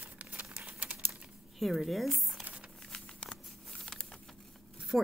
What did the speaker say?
Here it is.